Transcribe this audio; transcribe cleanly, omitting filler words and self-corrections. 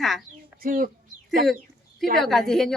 ค่ะ ถืก ถืก พี่เบลก็สิเห็นอยู่